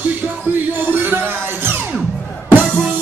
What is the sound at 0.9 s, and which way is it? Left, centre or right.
Music, right.